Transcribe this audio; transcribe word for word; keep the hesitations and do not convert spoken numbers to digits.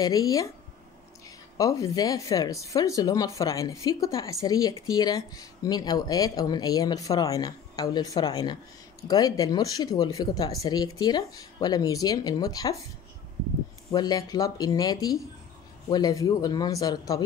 أثرية of the pharaohs. Pharaohs اللي هم الفراعنة، في قطع أثرية كتيرة من أوقات أو من أيام الفراعنة أو للفراعنة. Guide ده المرشد، هو اللي فيه قطع أثرية كتيرة، ولا museum المتحف، ولا club النادي، ولا view المنظر الطبيعي.